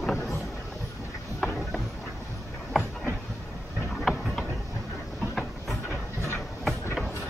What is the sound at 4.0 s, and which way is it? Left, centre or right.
Mechanisms, centre.